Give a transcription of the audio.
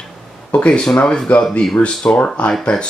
Okay, so now we've got the Restore iPad.